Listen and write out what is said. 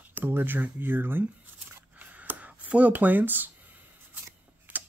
Belligerent Yearling. Foil Plains.